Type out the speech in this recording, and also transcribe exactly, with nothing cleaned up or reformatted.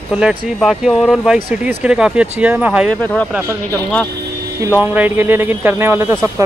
तो let's see. बाकी overall bike cities के लिए काफ़ी अच्छी है। मैं हाईवे पे थोड़ा प्रेफर नहीं करूँगा कि लॉन्ग राइड के लिए, लेकिन करने वाले तो सब कर।